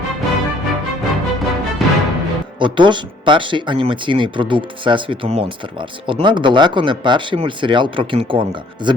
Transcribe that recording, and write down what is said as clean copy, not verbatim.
Отож, перший анімаційний продукт всесвіту MonsterVerse. Однак далеко не перший мультсеріал про Кінг-Конга.